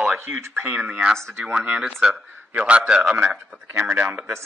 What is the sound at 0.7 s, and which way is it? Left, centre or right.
Speech, centre.